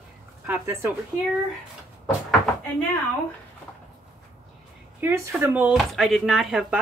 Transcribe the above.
Pop this over here. And now, here's for the molds I did not have.